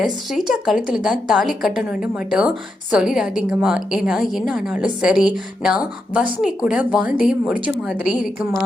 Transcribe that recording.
ஸ்ரீஜா கழுத்துல தான் தாலி கட்டணும்னு மட்டும் சொல்லிடாதீங்கம்மா. ஏன்னா என்ன ஆனாலும் சரி, நான் வர்ஷினி கூட வாழ்ந்தே முடிச்ச மாதிரி இருக்குமா.